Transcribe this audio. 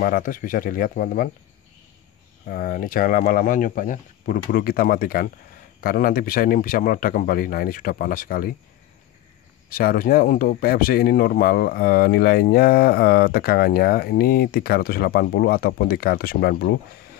500 bisa dilihat teman-teman. Nah, ini jangan lama-lama nyobanya, buru-buru kita matikan karena nanti ini bisa meledak kembali. Nah, ini sudah panas sekali. Seharusnya untuk PFC ini normal nilainya tegangannya ini 380 ataupun 390.